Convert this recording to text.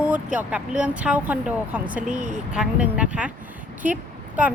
พูดเกี่ยวกับเรื่องเช่าคอนโดของเชอรี่อีกครั้งหนึ่งนะคะ คลิป